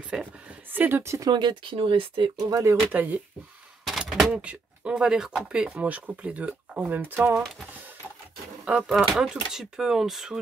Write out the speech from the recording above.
Faire. Ces deux petites languettes qui nous restaient, on va les retailler. Donc on va les recouper. Moi je coupe les deux en même temps, hein. Hop, un tout petit peu en dessous.